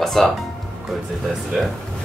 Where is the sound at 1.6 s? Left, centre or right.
Centre.